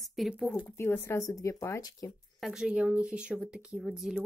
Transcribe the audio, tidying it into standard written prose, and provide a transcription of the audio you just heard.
С перепугу купила сразу две пачки. Также я у них еще вот такие вот зеленые.